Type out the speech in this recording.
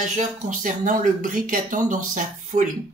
Majeur concernant le Brickathon dans sa folie.